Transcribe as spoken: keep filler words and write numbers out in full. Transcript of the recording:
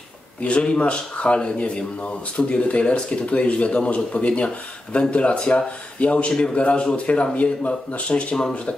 Jeżeli masz halę, nie wiem, no, studio detailerskie, to tutaj już wiadomo, że odpowiednia wentylacja. Ja u siebie w garażu otwieram, je, na szczęście mam, że tak